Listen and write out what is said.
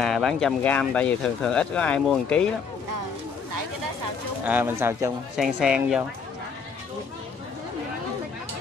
À, bán 100 gram tại vì thường thường ít có ai mua 1 ký lắm. Tại cái đó xào chung. À, mình xào chung, xen xen vô.